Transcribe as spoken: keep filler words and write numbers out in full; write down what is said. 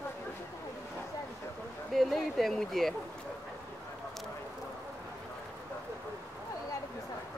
Bee léegi tey mu jeex.